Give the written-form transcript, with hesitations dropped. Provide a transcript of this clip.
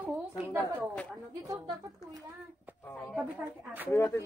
Okay, dapat, ano, dito dapat kuya. Sabi tayo kay ate. Sabi natin.